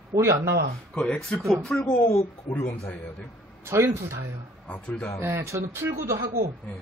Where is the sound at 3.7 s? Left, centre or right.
Right.